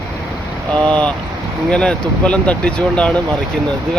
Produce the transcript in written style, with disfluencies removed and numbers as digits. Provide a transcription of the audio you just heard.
ഇങ്ങനെ തുപ്പലം തട്ടിച്ചുകൊണ്ടാണ് മറിക്കുന്നത്. ഇത്.